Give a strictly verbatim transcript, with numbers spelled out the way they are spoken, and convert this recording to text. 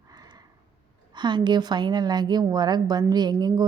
ಹಾಗೆ ಫೈನಲಾಗಿ ಹೊರಗೆ ಬಂದ್ವಿ ಹೆಂಗೆಂಗೋ.